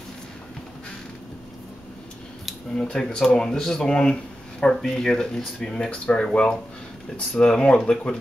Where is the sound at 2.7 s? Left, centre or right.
Centre.